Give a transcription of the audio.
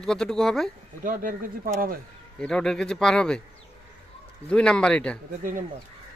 কতটুকু হবে? এটাও 1.5 কেজি পার হবে। এটাও 1.5 কেজি পার হবে। 2 নাম্বার এটা। এটা 2 নম্বর।